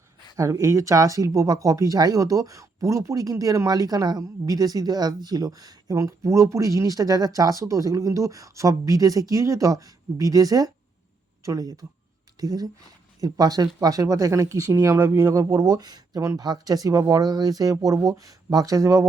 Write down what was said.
আর এই যে চা শিল্প বা কফি যাই হতো, পুরোপুরি কিন্তু এর মালিকানা বিদেশিদের ছিল এবং পুরোপুরি জিনিসটা যা যা চাষ হতো সেগুলো কিন্তু সব বিদেশে কী হয়ে যেত, বিদেশে চলে যেত। ঠিক আছে, এর পাশের পাশে এখানে কৃষি নিয়ে আমরা বিভিন্ন রকম পড়বো, যেমন ভাগ চাষি বা বর্গাকার হিসেবে পড়বো, ভাগ চাষি বা।